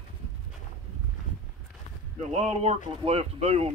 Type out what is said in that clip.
Got a lot of work left to do on